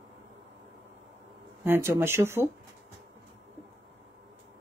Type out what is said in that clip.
ها نتوما شوفوا.